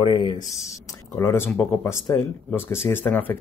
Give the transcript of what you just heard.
Colores un poco pastel, los que sí están afectados.